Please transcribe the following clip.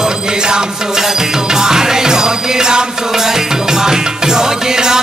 Yogi Ram Surat Kumar, Yogi Ram Surat Kumar, Yogi Ram.